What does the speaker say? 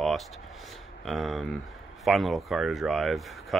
Fun little car to drive.